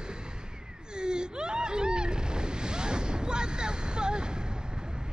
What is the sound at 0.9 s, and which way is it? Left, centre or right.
Waves, right.